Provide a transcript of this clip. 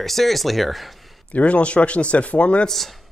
Seriously here. The original instructions said 4 minutes.